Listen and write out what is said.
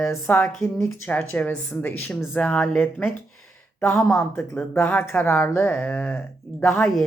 Sakinlik çerçevesinde işimizi halletmek daha mantıklı, daha kararlı, daha.